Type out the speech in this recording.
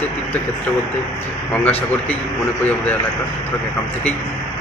তীর্থক্ষেত্র বলতে গঙ্গাসাগরকেই মনে করি আমাদের এলাকা, সুতরাং এখান থেকেই।